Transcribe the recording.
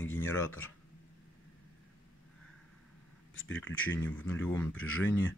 Генератор с переключением в нулевом напряжении.